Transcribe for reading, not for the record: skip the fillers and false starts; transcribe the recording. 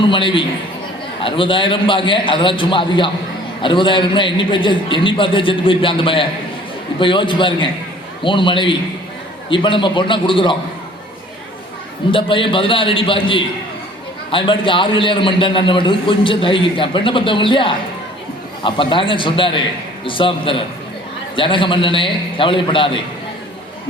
மனைவி 60,000 பாங்க, அதெல்லாம் சும்மா அதிகம். 60,000னா எண்ணி பார்த்தே செத்து போயிருப்பேன் அந்த பையன். இப்போ யோசிச்சு பாருங்க, 3 மனைவி. இப்போ நம்ம பொண்ணை கொடுக்குறோம். இந்த பையன் 16 அடி பாஞ்சு அவன் பாட்டுக்கு 6 கல்யாணம் பண்ணிட்டான். என்ன பண்ணுறது, கொஞ்சம் தயங்கிருக்கான். பெண்ணை பார்த்தவங்க இல்லையா? அப்போ தாங்க சொன்னார் விஸ்வாமித்திரர், ஜனக மன்னனே கவலைப்படாதே.